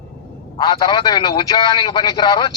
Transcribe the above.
ఆ తర్వాత వీళ్ళు ఉద్యోగానికి పనికిరారు.